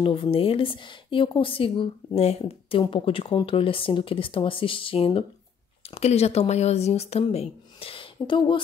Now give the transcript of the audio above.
Novo neles e eu consigo, né, ter um pouco de controle assim do que eles estão assistindo, porque eles já estão maiorzinhos também. Então eu